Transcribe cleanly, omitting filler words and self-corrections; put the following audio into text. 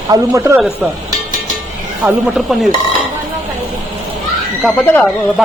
आलू मटर झाले असता, आलू मटर पनीर कापायचं का?